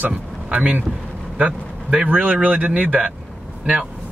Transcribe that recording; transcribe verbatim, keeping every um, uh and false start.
I mean, that they really, really did need that. Now,